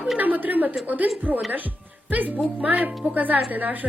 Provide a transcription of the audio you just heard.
Аби нам отримати один продаж, Facebook має показати нашу